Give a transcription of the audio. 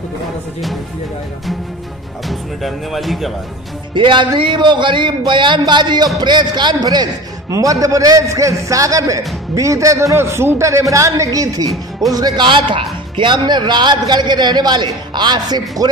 दोबारा से जेल भेज दिया जाएगा। अब उसमें डरने वाली क्या बात है? ये अजीब और गरीब बयानबाजी और प्रेस कॉन्फ्रेंस मध्य प्रदेश के सागर में बीते दिनों शूटर इमरान ने की थी। उसने कहा था कि हमने राहतगढ़ के रहने वाले आसिफ।